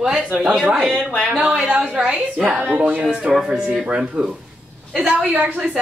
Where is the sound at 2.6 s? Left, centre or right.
Right.